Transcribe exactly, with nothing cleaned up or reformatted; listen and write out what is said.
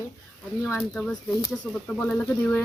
आणि निवांत बसले. हिच्यासोबत तर बोलायला कधी वेळ.